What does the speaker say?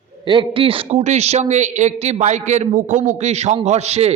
একটি স্কুটির সঙ্গে একটি বাইকের মুখোমুখি সংঘর্ষে।